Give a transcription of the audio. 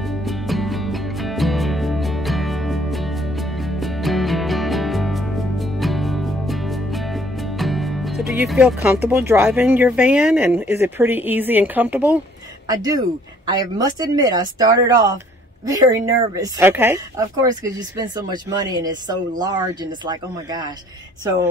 So do you feel comfortable driving your van, and is it pretty easy and comfortable? I do. I must admit, I started off very nervous. Okay. Of course, because you spend so much money and it's so large and it's like, oh my gosh. So